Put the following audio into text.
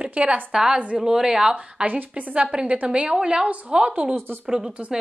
Kerastase, L'Oréal. A gente precisa aprender também a olhar os rótulos dos produtos, né?